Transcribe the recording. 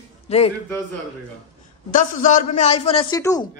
Rate सिर्फ 10,000 रुपए का। 10,000 रुपए में iPhone SE 2।